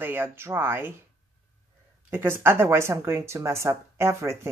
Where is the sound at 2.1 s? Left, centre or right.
Right.